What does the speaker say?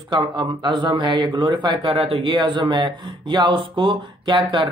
उसका अज़म है, या ग्लोरीफाई कर रहा है तो ये अज़म है, या उसको क्या कर।